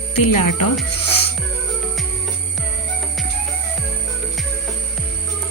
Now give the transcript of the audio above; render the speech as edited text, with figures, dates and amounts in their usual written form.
ഇല്ല കേട്ടോ.